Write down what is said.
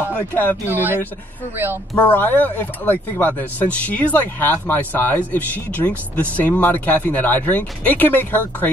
The caffeine in her. For real. Mariah, if like, think about this, since she is like half my size, if she drinks the same amount of caffeine that I drink, it can make her crazy.